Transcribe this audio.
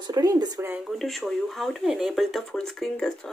So today in this video I am going to show you how to enable the full screen custom.